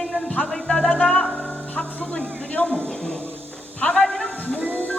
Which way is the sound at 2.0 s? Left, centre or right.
Left.